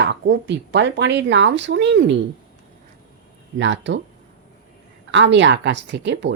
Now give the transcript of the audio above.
ডাকু পিপ্পাল পাঁড়ির নাম শোনেননি? না তো। আমি আকাশ থেকে।